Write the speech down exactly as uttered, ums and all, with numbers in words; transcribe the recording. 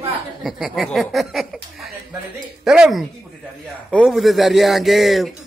Monggo. Dalem. Oh, Bude Daria nggih.